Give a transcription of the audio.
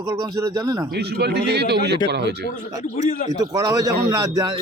Local councillor জানে না? Municipality থেকেই তো অভিযোগ করা হয়েছে। এই তো করা হয়েছে এখন না।